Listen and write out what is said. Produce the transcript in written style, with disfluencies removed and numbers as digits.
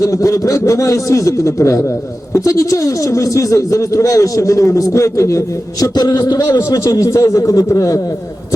Законопроект, бо має свій законопроект. І це нічого, що ми свій зареєстрували ще в минулому скликанні, що перереєстрували швидше, ніж цей законопроект.